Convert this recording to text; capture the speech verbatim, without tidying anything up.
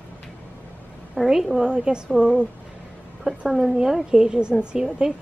Alright, well, I guess we'll put some in the other cages and see what they think.